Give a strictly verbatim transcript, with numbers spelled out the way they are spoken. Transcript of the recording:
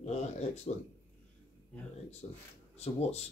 Ah, excellent. Yeah. Excellent. So what's